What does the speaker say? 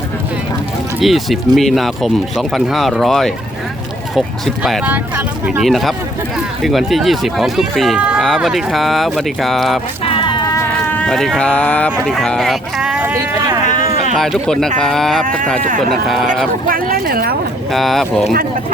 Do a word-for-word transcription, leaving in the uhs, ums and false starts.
ยี่สิบ มีนาคม สองพันห้าร้อยหกสิบแปด ปีนี้นะครับ ซึ่งวันที่ ยี่สิบ ของทุกปีครับสวัสดีครับสวัสดีครับ สวัสดีครับสวัสดีครับ ทักทายทุกคนนะครับทักทายทุกคนนะครับ วันแล้วเหรอเรา ครับผม